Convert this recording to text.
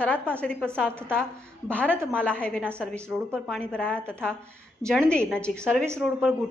થરાદ પાસેથી પસાર થતા ભારતમાલા હાઈવેના સર્વિસ રોડ ઉપર પાણી ભરાયા તથા જણદી નજીક સર્વિસ રોડ ઉપર.